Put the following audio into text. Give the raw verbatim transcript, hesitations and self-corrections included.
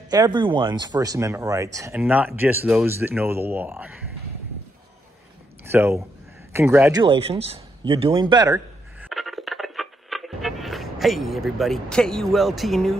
Everyone's First Amendment rights and not just those that know the law. So, congratulations, you're doing better. Hey everybody, K U L T News.